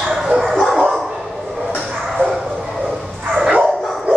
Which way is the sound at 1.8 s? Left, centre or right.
Centre.